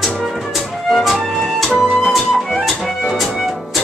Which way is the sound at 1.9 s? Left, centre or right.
Centre.